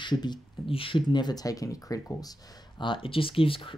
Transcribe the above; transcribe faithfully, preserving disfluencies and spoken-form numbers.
Should be you should never take any criticals. Uh, it just gives